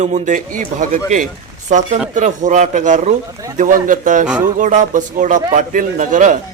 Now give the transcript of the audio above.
ಮುಂದೆ ಈ ಭಾಗಕ್ಕೆ ಸ್ವಾತಂತ್ರ್ಯ ಹೋರಾಟಗಾರರು ದಿವಂಗತ ಶಿವಗೌಡ ಬಸಗೌಡ ಪಾಟೀಲ್ ನಗರ.